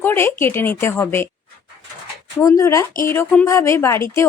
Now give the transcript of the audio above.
করে কেটে নিতে হবে। বন্ধুরা, এইরকমভাবে বাড়িতে।